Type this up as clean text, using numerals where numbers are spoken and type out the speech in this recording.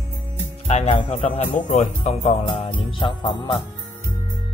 2021 rồi, không còn là những sản phẩm mà.